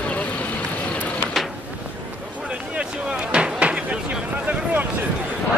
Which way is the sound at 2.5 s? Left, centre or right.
Centre.